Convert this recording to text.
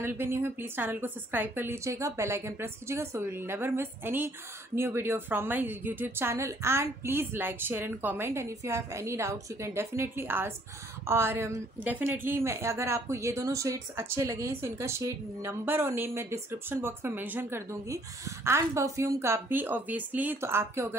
Channel पे नहीं हुए, प्लीज़ चैनल को सब्सक्राइब कर लीजिएगा, bell icon press कीजिएगा, so you will never miss any new video from my YouTube channel. And please like, share and comment, and if you have any doubts you can definitely ask. और definitely मैं अगर आपको ये दोनों shades अच्छे लगे हैं तो इनका शेड नंबर और नेम मैं डिस्क्रिप्शन बॉक्स में मेंशन कर दूंगी, एंड परफ्यूम का भी ऑब्वियसली। तो आपके अगर